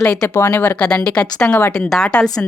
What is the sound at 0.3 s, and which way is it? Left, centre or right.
Speech, left.